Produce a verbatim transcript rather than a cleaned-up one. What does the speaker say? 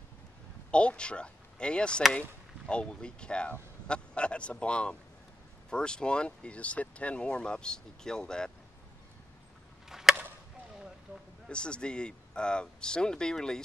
Ultra A S A. Holy cow. That's a bomb. First one, he just hit ten warm-ups. He killed that. This is the uh, soon-to-be released.